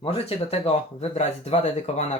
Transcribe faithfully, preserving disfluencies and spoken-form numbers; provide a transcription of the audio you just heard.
Możecie do tego wybrać dwa dedykowane.